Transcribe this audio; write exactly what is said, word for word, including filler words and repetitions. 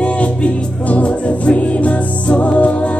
Before to free my soul.